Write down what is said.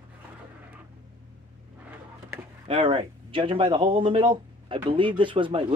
All right, judging by the hole in the middle, I believe this was my...